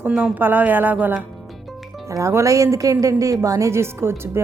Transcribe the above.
చేసుకుందాం పలావ్ ఎలాగోలా. ఎలాగోలా ఎందుకేంటండి, బాగానే చేసుకోవచ్చు.